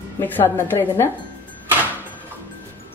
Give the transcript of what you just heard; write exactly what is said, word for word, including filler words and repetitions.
Mix ಆದ ನಂತರ ಇದನ್ನು.